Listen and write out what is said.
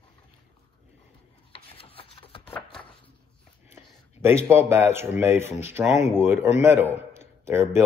Baseball bats are made from strong wood or metal. They are built.